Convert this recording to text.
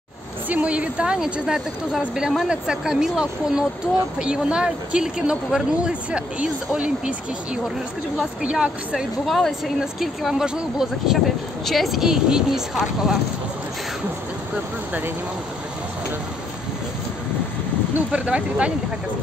Всі мої вітання. Чи знаєте, хто зараз біля мене? Це Каміла Конотоп, і вона тільки но повернулася із Олімпійських ігор. Розкажіть, будь ласка, як все відбувалося і наскільки вам важливо було захищати честь і гідність Харкова? Такой вопрос задали, я не могу так ответить сразу. Ну, передавайте вітання для харківських.